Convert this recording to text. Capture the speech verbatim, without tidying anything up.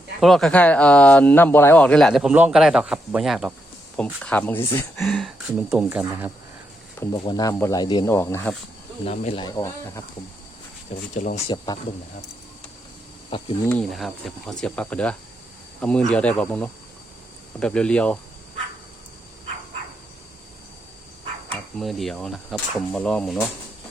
เพราะว่าคล้ายๆเอ่อน้ำบ่ไหลออกนี่แหละเดี๋ยวผมลองก็ได้ดอกครับบ่ยากดอก ผมขามบางที มันตรงกันนะครับ ผมบอกว่าน้ำบ่ไหลเดินออกนะครับ น้ำไม่ไหลออกนะครับ ผม เดี๋ยวผมจะลองเสียบปลั๊กดูนะครับ ปลั๊กอยู่นี่นะครับเดี๋ยวผมขอเสียบปลั๊กก่อนเด้อ เอามือเดียวได้บ่บ้างเนาะ เอาแบบเรียวๆ ครับมือเดียวนะครับ ผมมาลองหมูเนาะ